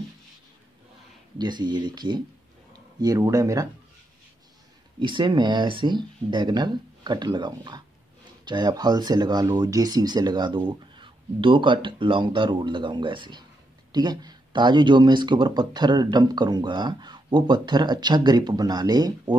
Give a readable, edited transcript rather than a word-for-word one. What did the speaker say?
जैसे ये देखिए, ये रोड है मेरा, इसे मैं ऐसे डायगोनल कट लगाऊंगा, चाहे आप हल से लगा लो, जेसीबी से लगा दो, दो cut along the road लगाऊंगा ऐसे, ठीक है। ताकि जो मैं इसके ऊपर पत्थर डंप करूंगा वो पत्थर अच्छा ग्रिप बना ले और।